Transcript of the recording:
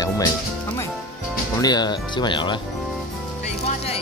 好味。好味。咁呢個小朋友咧？地瓜真係。